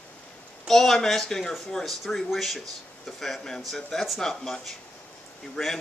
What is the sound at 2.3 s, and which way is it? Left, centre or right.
Speech, centre.